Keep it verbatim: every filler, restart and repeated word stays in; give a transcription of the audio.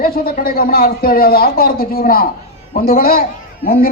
ದೇಶದ ಕಡೆ ಗಮನ ಹರಿಸ್ತೇವೆ. ಅದು ಆಗಬಾರದು ಜೀವನ. ಬಂಧುಗಳೇ, ಮುಂದಿನ.